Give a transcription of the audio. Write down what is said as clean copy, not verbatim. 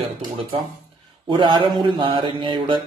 ചേർത്ത് കൊടുക്കാം. ഒരു അരമുറി നാരങ്ങയുടെ